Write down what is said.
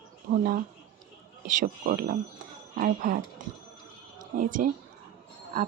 ভুনা এসব করলাম আর ভাত। এই যে।